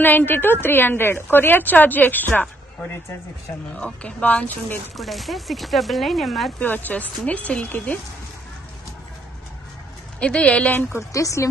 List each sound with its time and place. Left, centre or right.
0.0 s a woman's voice: left
3.7 s a woman's voice: centre
4.9 s chopping: centre
6.6 s a woman's voice: left
10.2 s speech: centre
10.9 s speech: left